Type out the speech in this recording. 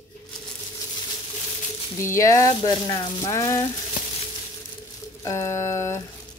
Dia bernama